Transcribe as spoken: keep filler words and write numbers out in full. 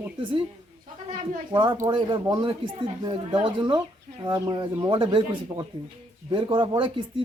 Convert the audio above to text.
করতেছি, করার পরে এবার বন্ধনের কিস্তি দেওয়ার জন্য আহ, মোবাইলটা বের করেছি পকেট থেকে। বের করার পরে কিস্তি।